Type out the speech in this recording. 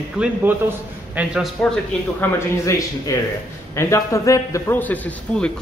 Clean bottles and transported into homogenization area. And after that, the process is fully